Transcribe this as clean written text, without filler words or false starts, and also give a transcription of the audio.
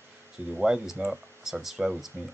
So the white is not satisfied with me.